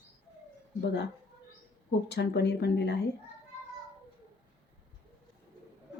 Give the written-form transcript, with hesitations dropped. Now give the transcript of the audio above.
बघा, खूप छान पनीर बनलेलं आहे.